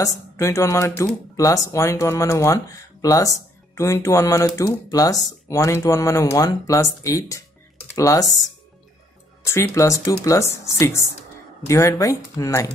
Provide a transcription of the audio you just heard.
2 into 1 মানে 2 plus 1 into 1 মানে 1 plus 2 into 1 মানে 2 plus 1 into 1 মানে 1 plus 8 plus 3 plus 2 plus 6 divide by 9।